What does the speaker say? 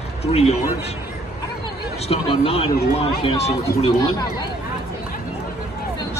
3 yards. Stop by 9 of the Wildcats, number 21.